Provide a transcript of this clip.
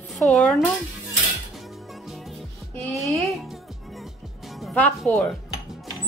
Forno e vapor.